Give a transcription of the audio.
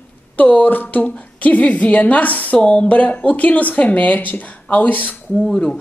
torto, que vivia na sombra, o que nos remete ao escuro.